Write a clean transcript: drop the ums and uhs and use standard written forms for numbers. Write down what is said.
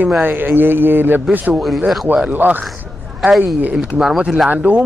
ما يلبسوا الاخوة الأخ اي المعلومات اللي عندهم.